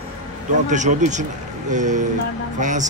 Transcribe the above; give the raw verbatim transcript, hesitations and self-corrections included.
Doğal taş olduğu için e, fayans.